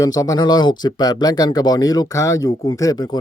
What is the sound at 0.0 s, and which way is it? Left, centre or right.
Speech, centre.